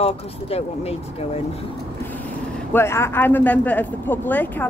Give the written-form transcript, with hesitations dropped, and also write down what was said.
Because they don't want me to go in. Well, I'm a member of the public.